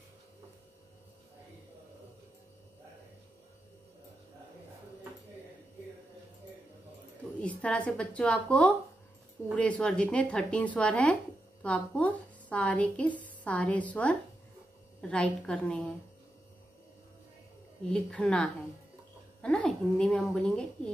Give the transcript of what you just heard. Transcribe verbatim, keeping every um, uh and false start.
तो इस तरह से बच्चों आपको पूरे स्वर, जितने थर्टीन स्वर हैं तो आपको सारे के सारे स्वर राइट करने हैं, लिखना है, है ना। हिंदी में हम बोलेंगे।